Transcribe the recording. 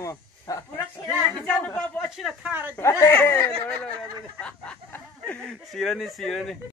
Icha nupabu asina tharadi. Loire, loire, adudi. Sirani, sirani.